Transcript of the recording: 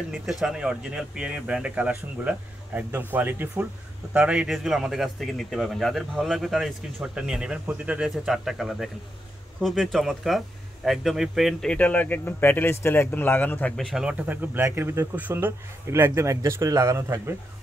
নিতে চান এই অরিজিনাল পিএনএ ব্র্যান্ডের কালেকশনগুলো একদম কোয়ালিটিফুল, তো তারা এই ড্রেসগুলো আমাদের কাছ থেকে নিতে পারবেন। যাদের ভালো লাগবে তারা স্ক্রিনশটটা নিয়ে নেবেন। প্রতিটা ড্রেসে চারটা কালার দেখেন, খুবই চমৎকার। একদম এই প্যান্ট এটা লাগে একদম প্যাটেল স্টাইলে একদম লাগানো থাকবে। সালোয়ারটা থাকবে ব্ল্যাকের ভিতরে, খুব সুন্দর। এগুলো একদম অ্যাডজাস্ট করে লাগানো থাকবে।